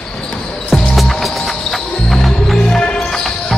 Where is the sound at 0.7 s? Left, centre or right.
Centre.